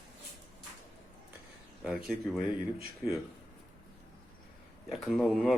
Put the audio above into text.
Erkek yuvaya girip çıkıyor. Yakında bunlar.